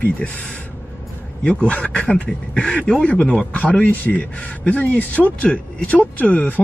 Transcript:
です。よくわかんないね。400の方が軽いし、別にしょっちゅう、しょっちゅうそ